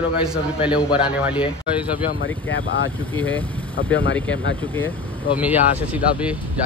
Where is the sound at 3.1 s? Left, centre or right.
Centre.